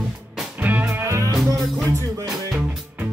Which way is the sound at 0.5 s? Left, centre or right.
Right.